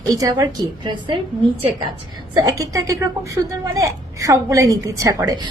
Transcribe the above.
এইটা আবার কি ড্রেসের নিচে কাজ। তো এক একটা এক এক রকম সুন্দর, মানে সবগুলাই নিতে ইচ্ছা করে।